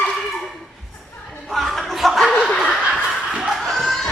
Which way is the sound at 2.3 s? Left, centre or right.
Left.